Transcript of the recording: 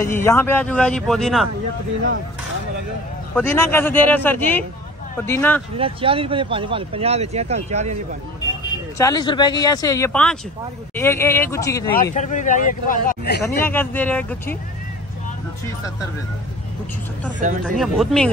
जी यहाँ पे आ चुका है जी पुदीना। ये पुदीना। पुदीना कैसे दे रहे हैं सर जी? पुदीना 40 रुपए 5 5 50 बेचे 40 दी 5। 40 रुपए की ऐसे ये 5? एक गुच्छी कितने की? 8 रुपए की एक। धनिया कैसे दे रहे हैं गुच्छी? गुच्छी 70 रुपए। गुच्छी 70 रुपए। धनिया बहुत महंगा।